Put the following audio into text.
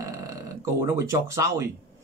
គោនោះវាចុះខ្សោយ។